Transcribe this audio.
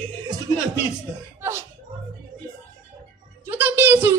Soy un artista. Yo también soy un